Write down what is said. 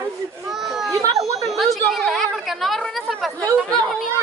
You might want to move the horn. Porque no arruines el pastel. Move the horn.